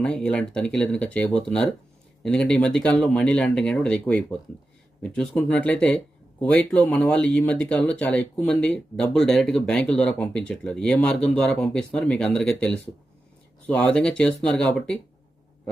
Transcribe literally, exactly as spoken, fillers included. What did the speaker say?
ఉన్నాయి. ఇలాంటి తనిఖీలు ఏదైనా చేయబోతున్నారు. ఎందుకంటే ఈ మధ్యకాలంలో మనీ లాండరింగ్ అనేది ఎక్కువ అయిపోతుంది. మీరు చూసుకుంటున్నట్లయితే కువైట్లో మన వాళ్ళు ఈ మధ్యకాలంలో చాలా ఎక్కువ మంది డబ్బులు డైరెక్ట్గా బ్యాంకుల ద్వారా పంపించట్లేదు. ఏ మార్గం ద్వారా పంపిస్తున్నారో మీకు అందరికీ తెలుసు. సో ఆ విధంగా చేస్తున్నారు కాబట్టి.